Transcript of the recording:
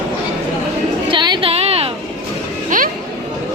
ಚೆನ್ನಾಯ್ತಾ? ಹಾಂ.